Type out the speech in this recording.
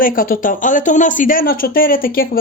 Велика то там. Але то в нас йде на 4 таких.